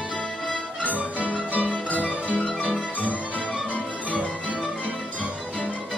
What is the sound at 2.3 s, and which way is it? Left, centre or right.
Music, left.